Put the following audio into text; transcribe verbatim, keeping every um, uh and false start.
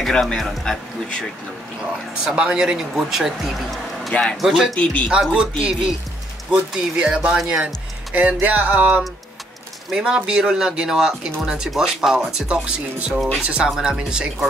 Instagram meron at Good Shirt Clothing. Oo. Abangan nyo rin yung Good Shirt T V. Yan. Good, Good T V. Ah, Good T V. Good T V. Abangan nyo yan. And yeah, um, may mga B-roll na ginawa, kinunan si Boss Pao at si Toxin. So, isasama namin sa